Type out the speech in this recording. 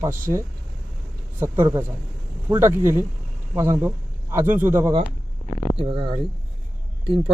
570 रुपयाचा आहे. फुल टाकी गेली. मला सांगतो, अजूनसुद्धा बघा, हे बघा गाडी 3.